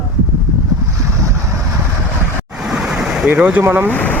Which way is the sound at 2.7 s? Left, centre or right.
Centre.